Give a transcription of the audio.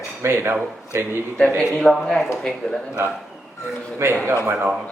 ไม่เห็นเอาเพลงนี้ แต่เพลงนี้ร้องง่ายกว่าเพลงอื่นแล้วนะ เหรอ ไม่เห็นก็เอามาร้อง